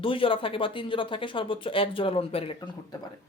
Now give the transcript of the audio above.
দুই জোড়া থাকে বা তিন জোড়া থাকে, সর্বোচ্চ এক জোড়া lone pair electron ঘুরতে পারে।